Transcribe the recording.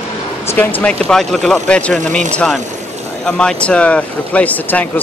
It's going to make the bike look a lot better in the meantime. I might replace the tank or